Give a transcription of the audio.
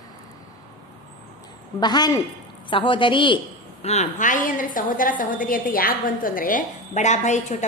ಬಹನ್ ಸಹೋದರಿ. ಭಾಯಿ ಅಂದರೆ ಸಹೋದರ ಸಹೋದರಿ ಅಂತ ಯಾಕೆ ಬಂತು ಅಂದರೆ ಬಡಾ ಭಾಯಿ ಛೋಟಾ.